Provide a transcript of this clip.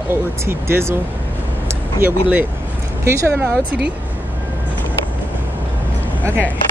OOT Dizzle. Yeah, we lit. Can you show them my OOTD? Okay.